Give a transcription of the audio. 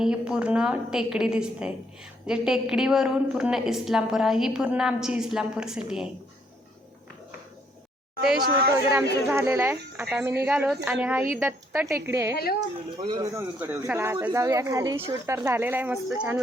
ही पूर्ण टेकडी दिसते, म्हणजे टेकडीवरून पूर्ण इस्लामपूर, ही पूर्ण आमची इस्लामपूर सिटी आहे. ते शूट वगैरे आमचं झालेलं आहे. आता आम्ही निघालोत आणि हा ही दत्त टेकडी आहे. चला, आता जाऊया खाली. शूट तर झालेलं आहे, मस्त छान.